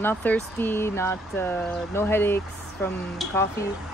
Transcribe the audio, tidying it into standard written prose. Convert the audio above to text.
Not thirsty, not no headaches from coffee.